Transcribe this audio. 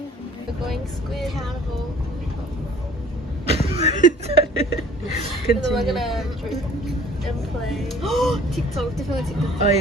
We're going squid. Carnival. And then we're gonna drink and play. TikTok, definitely TikTok. Oh.